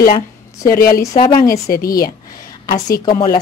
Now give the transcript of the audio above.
Se realizaban ese día, así como las